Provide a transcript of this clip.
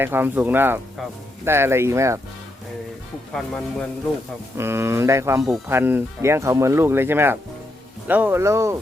ได้ความสุขนะครับ ครับ ได้อะไรอีกไหมครับ ผูกพันมันเหมือนลูกครับ ได้ความผูกพันเลี้ยงเขาเหมือนลูกเลยใช่ไหมครับ แล้ว